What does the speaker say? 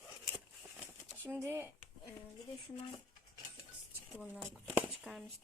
Şimdi bir de şunlar çıktı, bunlar kutusu çıkarmıştım.